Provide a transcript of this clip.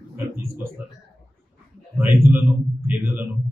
ఇక్కడ తీసుకొస్తాను. రైతులను, పేదలను.